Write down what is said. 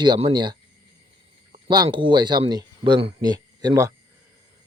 ชื่อมมันเนี่ย วางคู่ไว้ซ้ำนี่ เบิ่งนี่ เห็นบ่